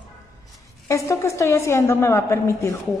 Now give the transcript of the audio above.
Esto que estoy haciendo me va a permitir jugar.